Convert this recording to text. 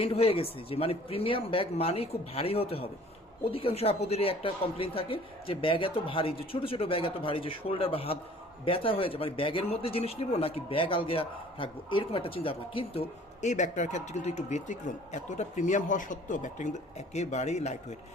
হয়ে গেছে যে মানে প্রিমিয়াম ব্যাগ মানেই খুব ভারী হতে হবে। অধিকাংশ আপুদেরই একটা কমপ্লেন থাকে যে ব্যাগ এত ভারী, যে ছোটো ছোটো ব্যাগ এত ভারী যে শোল্ডার বা হাত ব্যথা হয়ে যায়, মানে ব্যাগের মধ্যে জিনিস নিব নাকি ব্যাগ আলগা রাখবো, এরকম একটা চিন্তা ভাবনা। কিন্তু এই ব্যাগটার ক্ষেত্রে কিন্তু একটু ব্যতিক্রম, এতটা প্রিমিয়াম হওয়া সত্ত্বেও ব্যাগটা কিন্তু একেবারেই লাইট ওয়েট।